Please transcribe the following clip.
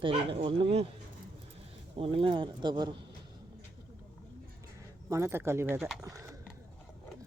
தெரியல. ஒன்றுமே ஒன்றுமே வர. வரும் மணத்தக்காளி விதை.